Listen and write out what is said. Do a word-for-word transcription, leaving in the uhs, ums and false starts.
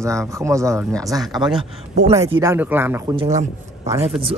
Không bao giờ nhả ra các bác nhá. Bộ này thì đang được làm là khuôn tranh năm, bán hai phân rưỡi.